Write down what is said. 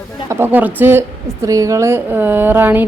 അപ്പോൾ കുറച്ച് സ്ത്രീകൾ റാണി.